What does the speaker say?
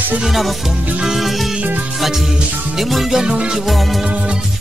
Sirina mufumbi, kati ndi mu nju ennungi bw'omu.